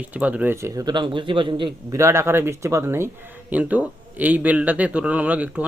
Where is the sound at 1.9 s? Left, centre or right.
Right.